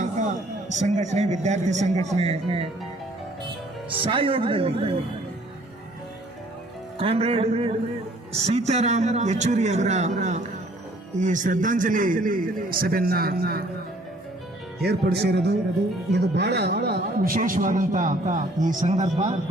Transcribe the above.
ಸಂಘಟನೆ, ವಿದ್ಯಾರ್ಥಿ ಸಂಘಟನೆ ಸಹಯೋಗದಲ್ಲಿ ಕಾಮ್ರೇಡ್ ಸೀತಾರಾಮ್ ಯೆಚೂರಿ ಅವರ ಈ ಶ್ರದ್ಧಾಂಜಲಿ ಸಭೆಯನ್ನ ಏರ್ಪಡಿಸಿರೋದು. ಇದು ಬಹಳ ವಿಶೇಷವಾದಂತ ಈ ಸಂದರ್ಭ.